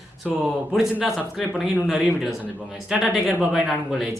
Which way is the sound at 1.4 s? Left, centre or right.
Centre.